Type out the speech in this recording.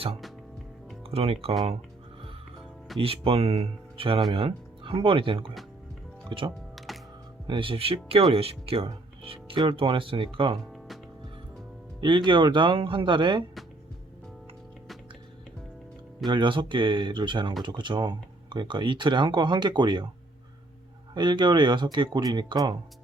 이상. 그러니까 20번 제한하면 한 번이 되는 거예요. 그죠? 근데 지금 10개월이에요. 10개월. 10개월 동안 했으니까 1개월당 한 달에 16개를 제한한 거죠. 그죠? 그러니까 이틀에 한 개 꼴이에요. 1개월에 6개 꼴이니까.